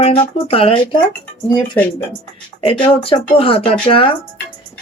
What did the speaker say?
আপু, তারা এটা নিয়ে ফেলবেন। এটা হচ্ছে আপু হাতাটা।